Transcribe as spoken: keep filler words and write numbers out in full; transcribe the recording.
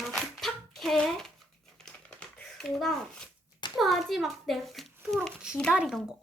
부탁해. 그다음 마지막 내가 그토록 기다리던 거.